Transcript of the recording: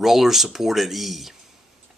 Roller supported E.